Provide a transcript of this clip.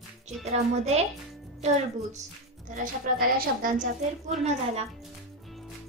चित्रामध्ये टरबूज. तर अशा प्रकारे या शब्दांचा फेर पूर्ण झाला.